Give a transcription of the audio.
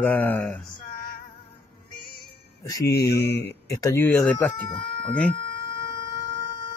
Si esta lluvia es de plástico, ¿ok?